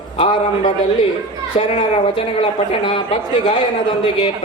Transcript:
ಆರಂಭದಲ್ಲಿ ಶರಣರ ವಚನಗಳ ಪಠಣ, ಭಕ್ತಿ ಗಾಯನದೊಂದಿಗೆ.